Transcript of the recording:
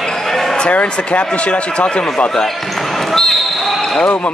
Terrence, the captain, should actually talk to him about that. Oh,